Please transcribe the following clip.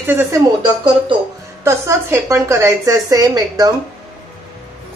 जसे मोदक करतो तसंच हे पण करायचं सेम एकदम.